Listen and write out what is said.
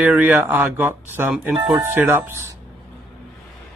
Area I got some input setups.